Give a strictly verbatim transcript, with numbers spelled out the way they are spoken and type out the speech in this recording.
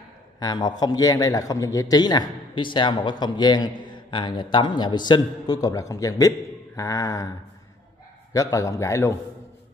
À, một không gian đây là không gian giải trí nè, phía sau một cái không gian à, nhà tắm, nhà vệ sinh, cuối cùng là không gian bếp, à, rất là rộng rãi luôn.